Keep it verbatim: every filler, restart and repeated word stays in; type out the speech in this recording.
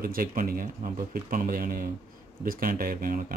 Check பண்ணிங்க. நம்ம fit பண்ணும்போது எங்கே டிஸ்கனெக்ட் ஆகிருக்காங்க.